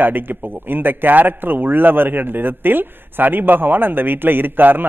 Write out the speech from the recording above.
அடுக்கி போகும். இந்த கேரக்டர் உள்ளவர்களிடத்தில் சனி பகவான் அந்த வீட்டுல இருக்காருன்னு.